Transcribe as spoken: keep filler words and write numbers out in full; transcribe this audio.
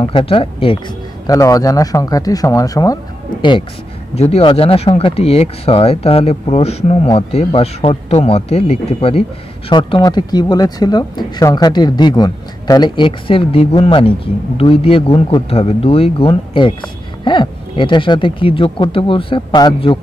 সংখ্যাটা এক্স। তাহলে অজানা সংখ্যাটি সমান সমান এক্স। যদি অজানা সংখ্যাটি এক্স হয় তাহলে প্রশ্ন মতে বা শর্ত মতে লিখতে পারি। শর্ত মতে কি বলেছিল? সংখ্যাটির দ্বিগুণ। তাহলে এক্স এর দ্বিগুণ মানে কি? দুই দিয়ে গুণ করতে হবে, দুই গুণ এক্স। হ্যাঁ, এটার সাথে কি যোগ করতে বলছে? পাঁচ যোগ।